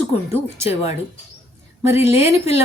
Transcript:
కుంటూ వచ్చేవాడు. మరి లేని పిల్ల.